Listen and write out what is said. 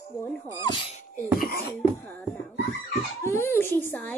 One half into her mouth. Mmm, she sighed.